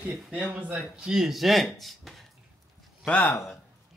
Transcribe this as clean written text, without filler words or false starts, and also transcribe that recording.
Que temos aqui, gente? Fala!